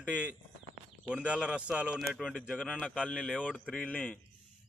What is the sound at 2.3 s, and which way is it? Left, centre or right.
Speech, centre.